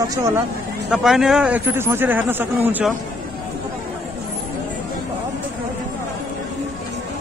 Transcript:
सक्छ होला। तपाईँ नै एकचोटि सोचेर हेर्न सक्नुहुन्छ।